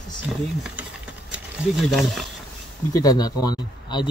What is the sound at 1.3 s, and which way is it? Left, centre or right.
Speech, centre.